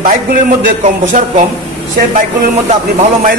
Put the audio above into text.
বাইকগুলির মধ্যে কম প্রেশার কম, সেই বাইকগুলির মধ্যে আপনি ভালো মাইলেজ।